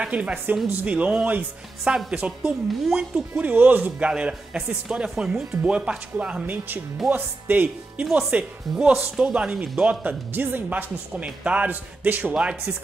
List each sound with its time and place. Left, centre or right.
0.0 s a woman's voice: centre
1.9 s a man's voice: centre
6.4 s speech: right
8.0 s a man's voice: centre
10.3 s speech: right